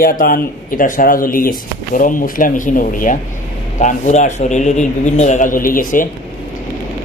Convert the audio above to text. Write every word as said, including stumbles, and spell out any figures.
তান এটা সারা জ্বলি গেছে, গরম মশলা মেশিন উড়িয়া তান পুরা শরীরের বিভিন্ন জায়গা জ্বলি গেছে।